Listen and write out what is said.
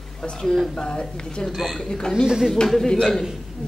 Parce que bah, ils détiennent le pouvoir économique. Levez-vous, levez-vous.